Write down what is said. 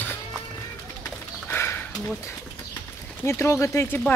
Вот. Не трогай ты эти.